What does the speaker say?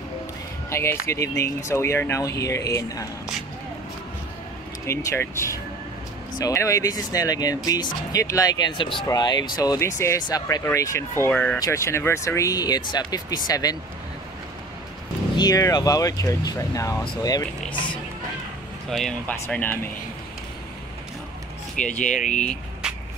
Hi guys, good evening. So we are now here in church. So anyway, this is Nel again. Please hit like and subscribe. So this is a preparation for church anniversary. It's a 57th year of our church right now. So everything is. So ayun yung pastor namin, si Kuya Jerry.